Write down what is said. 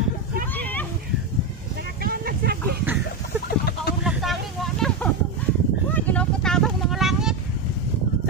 Nakakaon nagsaging. Nakakaon nagsaging, wa na. Wa ginaw ko tabang mga langit.